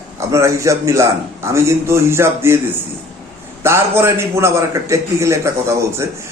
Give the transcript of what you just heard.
আপনারা হিসাব মিলান, আমি কিন্তু হিসাব দিয়ে দিচ্ছি। তারপরে নিপুণ আবার একটা টেকনিক্যালি একটা কথা বলছে।